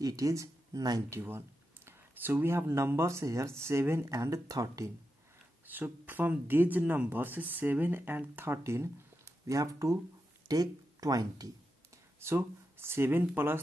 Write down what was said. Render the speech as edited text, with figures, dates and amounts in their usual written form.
It is 91. So we have numbers here 7 and 13. So from these numbers 7 and 13 we have to take 20. So 7 plus